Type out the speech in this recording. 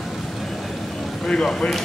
Here you go.